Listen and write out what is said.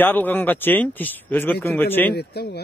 Жарылганга чейин, тиш өзгөрткөнгө чейин.